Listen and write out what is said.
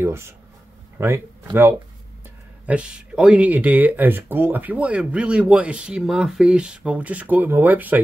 Right, well, it's all you need to do is go, if you want to really want to see my face, well, just go to my website.